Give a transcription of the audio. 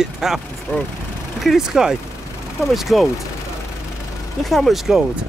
Down, bro. Look at this guy. How much gold? Look how much gold.